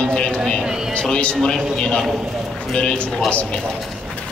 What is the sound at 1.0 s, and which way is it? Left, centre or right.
A woman's voice, left.